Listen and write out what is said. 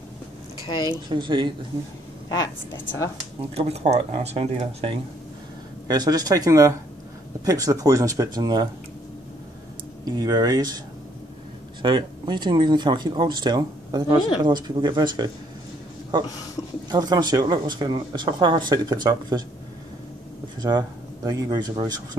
Okay. So you see, that's better. I've got to be quiet now, so I can do that thing. Okay, so just taking the pips of the poisonous bits and the yew berries. So, what are you doing moving the camera? Keep hold still, otherwise people get vertigo. Hold the camera still. Look what's going on. It's quite hard to take the pips out because the yew berries are very soft.